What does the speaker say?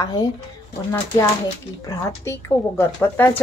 है, वरना क्या है कि भ्रांति को अगर पता।